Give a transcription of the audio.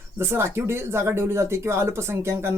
जसं राखीव जागा ठेवली जाते किंवा अल्पसंख्याकांना.